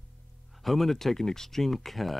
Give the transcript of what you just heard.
Hohmann had taken extreme care